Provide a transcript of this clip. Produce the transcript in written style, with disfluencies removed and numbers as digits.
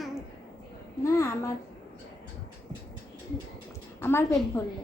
না, আমার পেট ভরলো।